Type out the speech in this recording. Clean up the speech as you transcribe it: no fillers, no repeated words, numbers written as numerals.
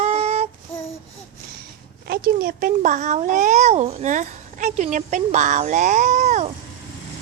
บ ไอ้จูเนียร์เป็นบ่าวแล้วนะ ไอ้จูเนียร์เป็นบ่าวแล้ว